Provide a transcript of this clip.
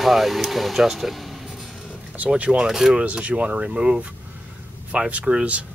High, you can adjust it. So what you want to do is you want to remove 5 screws.